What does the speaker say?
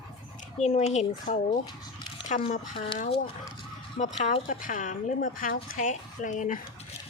ยายนวยเห็นเขา ทำมะพร้าวอะ มะพร้าวกระถางหรือมะพร้าวแคระอะไรนะ